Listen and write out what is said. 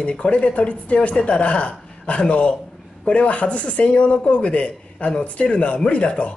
にこれで取り付けをしてたら、これは外す専用の工具で、つけるのは無理だと。